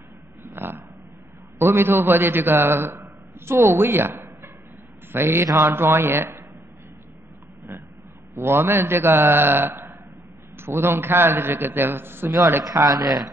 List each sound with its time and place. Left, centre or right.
0.4 s a sound: right
1.6 s a man's voice: right
8.4 s a man's voice: right
12.6 s speech: right